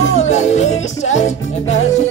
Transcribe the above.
La lady said, and as